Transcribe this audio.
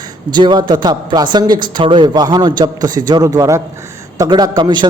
જેવા તથા પ્રાસંગિક સ્થળોએ વાહનો જપ્ત સીઝરો દ્વારા તગડા કમિશન.